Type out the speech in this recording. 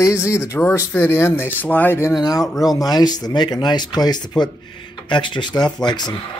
Easy, the drawers fit in, they slide in and out real nice. They make a nice place to put extra stuff like some